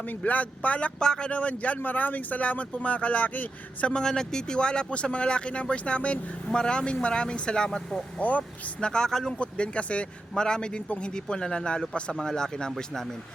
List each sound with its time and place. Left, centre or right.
0.2 s speech: left
3.9 s speech: centre
8.2 s speech: left
8.9 s a man's voice: centre
9.4 s a man's voice: left